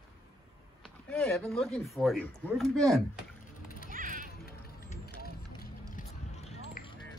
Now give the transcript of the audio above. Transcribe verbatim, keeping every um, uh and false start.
Hey, I've been looking for you. Where have you been?